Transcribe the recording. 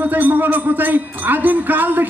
चाहिँ मगरहरूको चाहिँ आदिम कालदेखि।